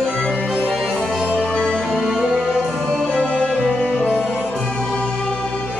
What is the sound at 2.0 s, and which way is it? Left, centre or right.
Music, centre.